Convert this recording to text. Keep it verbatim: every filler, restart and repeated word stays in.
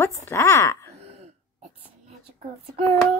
What's that? It's a magical squirrel.